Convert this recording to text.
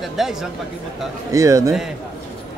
É 10 anos para aqui botar. E é, né? É.